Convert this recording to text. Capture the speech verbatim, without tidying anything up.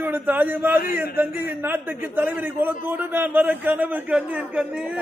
தாயமாக என் தங்கையின் நாட்டுக்கு தலைவரி குலத்தோடு நான் வர கனவு கண்ணீர் கண்ணீர்.